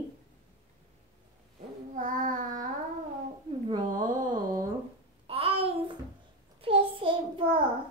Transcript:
Roll. Roll. And fishy ball.